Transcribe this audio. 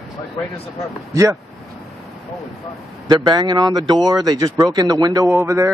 Like right in his apartment? Yeah. Holy fuck. They're banging on the door. They just broke in the window over there.